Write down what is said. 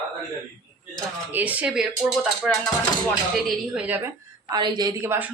এসে বের করবো, তারপর রান্না বান্না করবো, অনেকটাই দেরি হয়ে যাবে। আর এই যে এইদিকে বাসন।